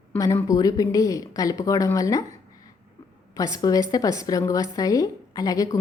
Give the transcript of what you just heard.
మనం పూరి పిండి కలుపుకోవడం వలన పసుపు వేస్తే పసుపు రంగు వస్తాయి, అలాగే.